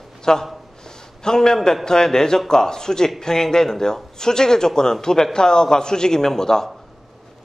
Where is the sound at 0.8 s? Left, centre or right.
Left.